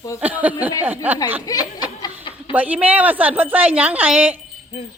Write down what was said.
เปิดกล้องแม่ดูไหน บอกอีแม่ว่าสัตว์เพิ่นใส่หยังให้